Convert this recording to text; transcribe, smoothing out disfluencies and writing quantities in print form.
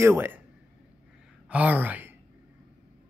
Do it. All right.